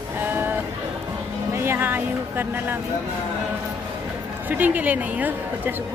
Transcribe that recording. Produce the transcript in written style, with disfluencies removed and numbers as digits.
मैं यहाँ आई हूँ कर्नाला में, शूटिंग के लिए नहीं हूँ, जस्ट।